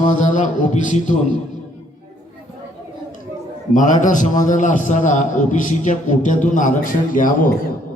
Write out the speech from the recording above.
समाजाला ओबीसीतून, मराठा समाजाला असताना ओबीसीच्या कोट्यातून आरक्षण द्यावं.